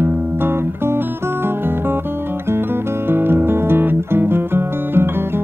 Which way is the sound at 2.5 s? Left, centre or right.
Right.